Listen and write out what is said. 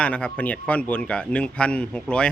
นะครับ เพนียดค้อนบนก็1,600